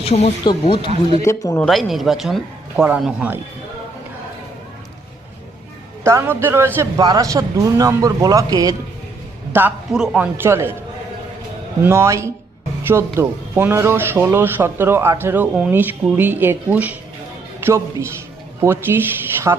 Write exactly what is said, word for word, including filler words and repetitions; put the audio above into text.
সমস্ত বুথগুলিতে পুনরায় নির্বাচন করানো হয়। তার মধ্যে রয়েছে বারাসাত দুই নম্বর ব্লকের দাদপুর অঞ্চলের নয়, চোদ্দো, পনেরো, ষোলো, সতেরো, আঠেরো, উনিশ, কুড়ি, একুশ, চব্বিশ, পঁচিশ, সাত।